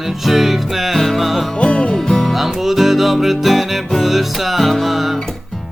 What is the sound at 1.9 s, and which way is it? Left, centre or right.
Music, centre.